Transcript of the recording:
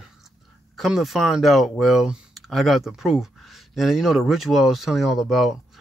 Come to find out, well, I got the proof. And you know the ritual I was telling you all about.